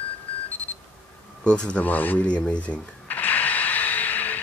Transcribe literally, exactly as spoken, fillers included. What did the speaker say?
Both of them are really amazing.